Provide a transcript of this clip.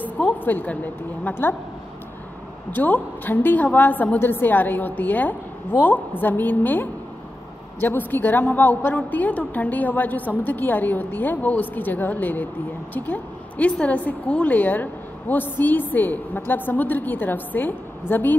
को फिल कर लेती है। मतलब जो ठंडी हवा समुद्र से आ रही होती है वो ज़मीन में जब उसकी गर्म हवा ऊपर उठती है तो ठंडी हवा जो समुद्र की आ रही होती है वो उसकी जगह ले लेती है। ठीक है, इस तरह से कूल एयर वो सी से मतलब समुद्र की तरफ से ज़मीन।